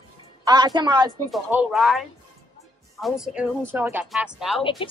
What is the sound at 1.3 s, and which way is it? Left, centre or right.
Speech, centre.